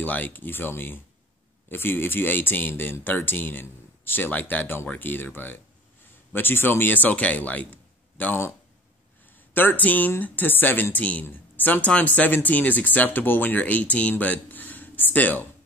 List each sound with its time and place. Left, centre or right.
0.0 s speech: left
9.5 s speech: left
14.2 s a sound: left